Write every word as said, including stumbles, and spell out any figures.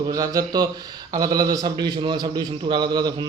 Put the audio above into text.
যার যার তো আলাদা আলাদা sub division one, sub division two, আলাদা আলাদা ফোন।